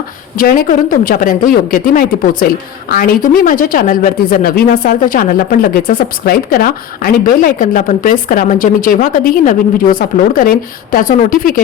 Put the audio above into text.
जेणेकरून तुमच्यापर्यंत योग्य ती माहिती पोहोचेल. आणि तुम्ही माझ्या चॅनलवरती जर नवीन असाल तर चॅनलला पण लगेच सबस्क्राईब करा आणि बेल आयकनला पण प्रेस करा, म्हणजे मी जेव्हा कधीही नवीन व्हिडिओज अपलोड करेन त्याचं नोटिफिकेशन.